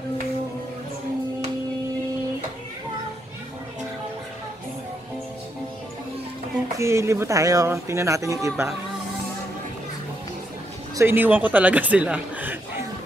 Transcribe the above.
Okay, libo tayo. Tingnan natin yung iba. So, iniwan ko talaga sila.